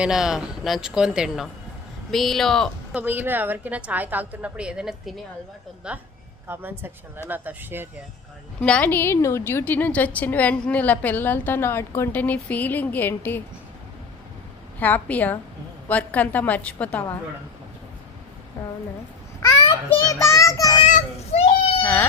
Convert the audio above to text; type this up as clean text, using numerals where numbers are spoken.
ఏమైనా నంచుకొని తిన్నాం. మీలో ఎవరికైనా చాయ్ తాగుతున్నప్పుడు ఏదైనా తినే అలవాటు ఉందా? కామెంట్ సెక్షన్లో నాతో షేర్ చేసుకోండి. నాని, నువ్వు డ్యూటీ నుంచి వచ్చిన వెంటనే ఇలా పిల్లలతో ఆడుకుంటే నీ ఫీలింగ్ ఏంటి? హ్యాపీయా? వర్క్ అంతా మర్చిపోతావా? అవునా? ఆ?